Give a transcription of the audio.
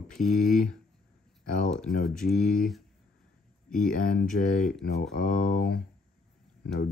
P, L, no G, E, N, J, no O, no.